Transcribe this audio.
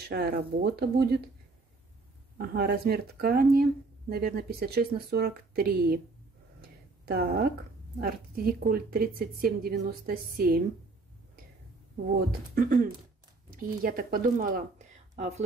Большая работа будет. Ага, размер ткани, наверное, 56 на 43. Так, артикуль 37,97. Вот. И я так подумала,